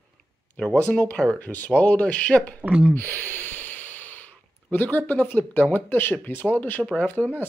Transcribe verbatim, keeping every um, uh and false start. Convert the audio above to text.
There was an old pirate who swallowed a ship. With a grip and a flip, down went the ship. He swallowed the ship right after the mast.